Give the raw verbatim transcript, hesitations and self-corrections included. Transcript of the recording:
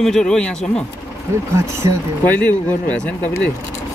Kilometre हो यहाँसम्म? कति छ त्यो? कहिले उ गर्नुभएको छैन तपाईँले?